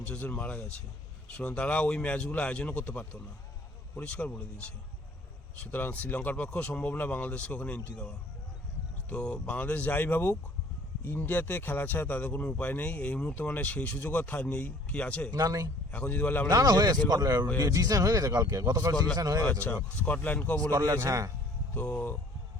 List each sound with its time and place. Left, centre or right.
0.0 s a man's voice: left
9.0 s a man's voice: centre
15.3 s speech: right
15.9 s speech: left
16.5 s speech: right
19.6 s speech: left
20.7 s a man's voice: right
21.8 s a man's voice: centre